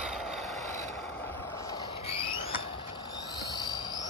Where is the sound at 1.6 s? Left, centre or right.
Centre.